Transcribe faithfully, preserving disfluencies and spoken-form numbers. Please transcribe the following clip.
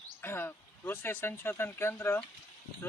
કૃષિ સંશોધન કેન્દ્ર.